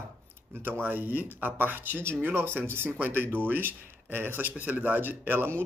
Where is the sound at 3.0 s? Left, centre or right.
Right.